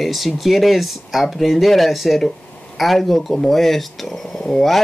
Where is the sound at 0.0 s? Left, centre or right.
Centre.